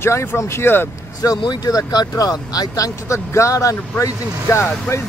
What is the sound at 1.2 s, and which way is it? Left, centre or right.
Speech, left.